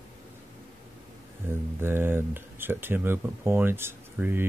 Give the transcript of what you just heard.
And then he's got 10 movement points. 3,